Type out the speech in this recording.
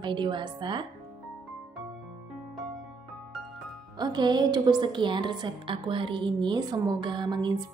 Dewasa. Oke, cukup sekian resep aku hari ini. Semoga menginspirasi.